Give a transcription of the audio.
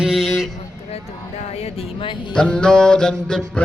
వక్రతుండాయ ధీమహి. తన్నో దంతి.